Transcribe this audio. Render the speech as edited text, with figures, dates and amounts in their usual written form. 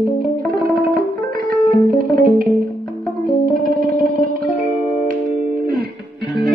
(no speech)